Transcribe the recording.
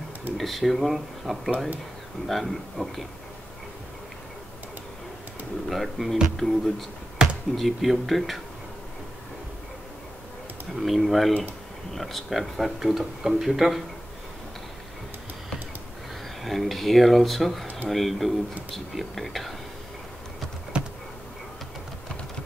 Disable, apply, then okay. Let me do the gpupdate. Meanwhile, let's get back to the computer, and here also we'll do the gpupdate.